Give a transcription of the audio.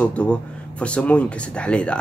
Duubo farsamooyinka saddexleyda.